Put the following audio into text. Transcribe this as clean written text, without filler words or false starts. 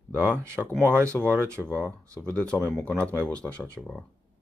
Da? Și acum hai să vă arăt ceva, să vedeți, oameni buni, că n-ați mai văzut așa ceva.